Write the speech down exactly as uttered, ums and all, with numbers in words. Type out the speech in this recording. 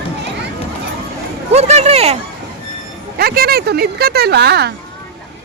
ಕೂತ್ಕೊಳ್ರಿ. ಯಾಕೇನಾಯ್ತು? ನಿಂತ್ಕೊತಾ ಇಲ್ವಾ?